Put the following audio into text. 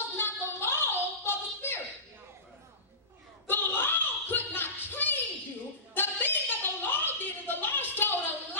Not the law for the Spirit. The law could not change you. The thing that the law did is the law showed a